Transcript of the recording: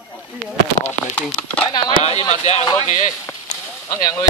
来来来，伊嘛是红落去的，红赢落。